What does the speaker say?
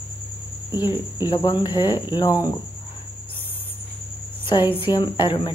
ये लवंग है, लौंग, साइजियम।